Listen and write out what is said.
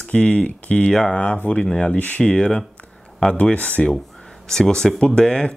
Que a árvore, né, a lichieira, adoeceu. Se você puder,